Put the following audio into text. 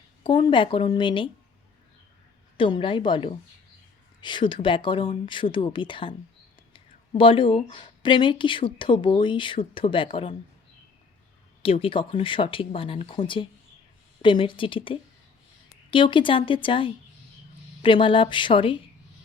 কোন ব্যাকরণ মেনে? তোমরাই বলো, শুধু ব্যাকরণ, শুধু অভিধান। বলো, প্রেমের কি শুদ্ধ বই, শুদ্ধ ব্যাকরণ? কেউ কি কখনো সঠিক বানান খোঁজে প্রেমের চিঠিতে? কেউ কি জানতে চায় প্রেমালাপ স্বরে?